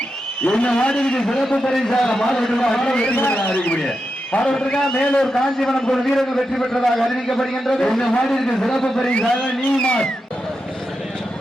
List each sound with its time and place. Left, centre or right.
0.4 s a man's voice: left
1.2 s a man's voice: centre
3.2 s speech: left
4.3 s a man's voice: left
4.9 s a man's voice: left
5.2 s a man's voice: centre
9.4 s a man's voice: left